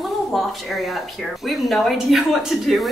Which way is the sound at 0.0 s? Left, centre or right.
Centre.